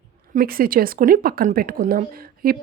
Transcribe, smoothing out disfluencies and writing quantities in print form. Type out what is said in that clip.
Mixie చేసుకుని పక్కన పెట్టుకుందాం.